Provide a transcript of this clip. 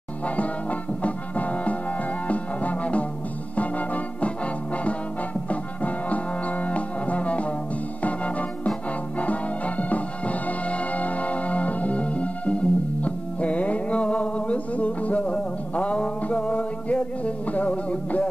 Hang all the mistletoe, I'm gonna get to know you better.